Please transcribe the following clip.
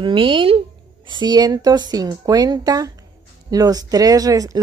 1150 los tres.